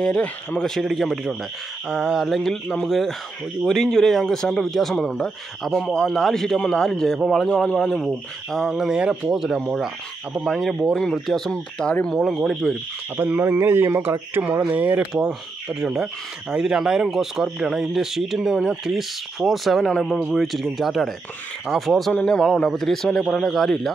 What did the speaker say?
നേരെ നമുക്ക് ഷീറ്റടിക്കാൻ പറ്റിയിട്ടുണ്ട്. അല്ലെങ്കിൽ നമുക്ക് 1 ഇഞ്ച് വരെ ഞങ്ങൾക്ക് സെൻറ്റർ വ്യത്യാസം വന്നിട്ടുണ്ട്. അപ്പം 4 ഷീറ്റാകുമ്പോൾ 4 ഇഞ്ചായി. അപ്പോൾ വളഞ്ഞ് വളഞ്ഞ് വളഞ്ഞ് പോകും, അങ്ങ് നേരെ പോകത്തില്ല മുഴ. അപ്പം ഭയങ്കര ബോറിങ്ങും വ്യത്യാസം താഴെ മുകളും കോണിപ്പ് വരും. അപ്പം നമ്മളിങ്ങനെ ചെയ്യുമ്പോൾ കറക്റ്റ് മുഴ നേരെ പോകാൻ പറ്റിയിട്ടുണ്ട്. ഇത് 2000 സ്ക്വയർ ഫീറ്റാണ്. ഇതിന്റെ ഷീറ്റിന്റെ പറഞ്ഞാൽ 347 ആണ് ഇപ്പം ഉപയോഗിച്ചിരിക്കുന്നത് ടാറ്റയുടെ. ആ 47 തന്നെ വളമുണ്ട്. അപ്പോൾ 37 പറയേണ്ട കാര്യമില്ല.